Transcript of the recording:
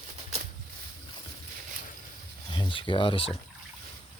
Ayan si Kuya Aris oh.